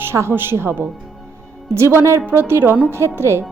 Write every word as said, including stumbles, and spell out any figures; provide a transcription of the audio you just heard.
সাহসী হব। জীবনের প্রতি রণক্ষেত্রে।